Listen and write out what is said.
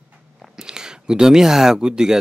Gudoomiyaha guddiga.